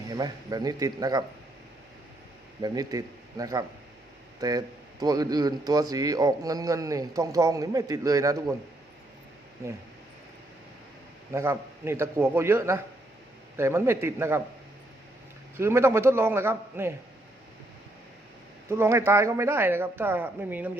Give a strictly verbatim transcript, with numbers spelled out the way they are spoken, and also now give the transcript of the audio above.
เห็นไหมแบบนี้ติดนะครับ แบบนี้ติดนะครับ แต่ตัวอื่นๆ ตัวสีออกเงินเงินนี่ทองทองนี่ไม่ติดเลยนะทุกคน นี่ นะครับ นี่ตะกั่วก็เยอะนะ แต่มันไม่ติดนะครับ คือไม่ต้องไปทดลองเลยครับ นี่ ทดลองให้ตายก็ไม่ได้นะครับ ถ้าไม่มีน้ำ